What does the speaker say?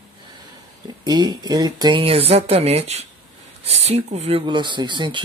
E ele tem exatamente 5,6 centímetros.